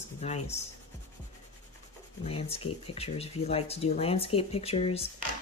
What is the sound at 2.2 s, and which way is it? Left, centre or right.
Speech, centre.